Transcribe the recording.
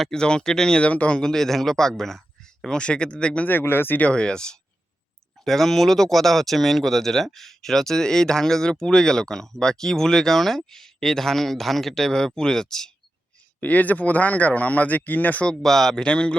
যখন কেটে নিয়ে যাবেন তখন কিন্তু এই ধানগুলো পাকবে না এবং সেক্ষেত্রে দেখবেন যে এগুলো চিড়ে হয়ে আছে। তো এখন মূলত কথা হচ্ছে, মেইন কথা যেটা, সেটা হচ্ছে যে এই ধান গাছগুলো পুড়ে গেল কেন বা কী ভুলের কারণে এই ধান ক্ষেতটা এভাবে পুড়ে যাচ্ছে। তো এর যে প্রধান কারণ, আমরা যে কীটনাশক বা ভিটামিনগুলো।